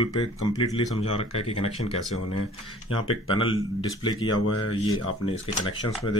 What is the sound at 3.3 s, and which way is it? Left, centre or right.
Speech, centre.